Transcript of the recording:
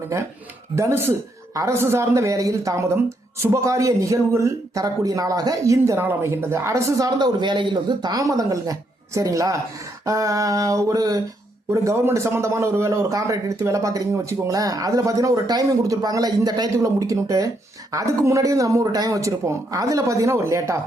தனுசு, அரசு சார்ந்த வேலையில் தாமதம், சுபகாரிய நிகழ்வுகள் தரக்கூடிய நாளாக இந்த நாள் அமைகின்றது. அரசு சார்ந்த ஒரு வேலையில் வந்து தாமதங்கள்ங்க, சரிங்களா? ஒரு ஒரு கவர்மெண்ட் சம்பந்தமான ஒரு வேலை, ஒரு கான்ட்ராக்ட் எடுத்து வேலை பார்க்குறீங்கன்னு வச்சுக்கோங்களேன். அதில் பார்த்தீங்கன்னா ஒரு டைமிங் கொடுத்துருப்பாங்களே, இந்த டயத்துக்குள்ளே முடிக்கணுன்ட்டு. அதுக்கு முன்னாடி வந்து நம்ம ஒரு டைம் வச்சிருப்போம். அதில் பார்த்தீங்கன்னா ஒரு லேட்டாகும்.